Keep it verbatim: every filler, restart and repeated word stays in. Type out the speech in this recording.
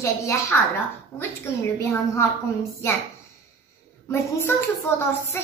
إيجابية حاضره وتكملوا بها نهاركم مزيان. ما تنسوش الفطور الصحي.